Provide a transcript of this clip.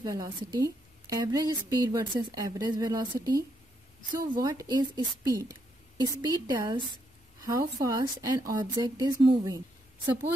Velocity, average speed versus average velocity. So what is speed? Speed tells how fast an object is moving. Suppose